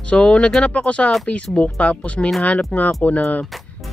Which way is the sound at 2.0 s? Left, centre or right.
Left.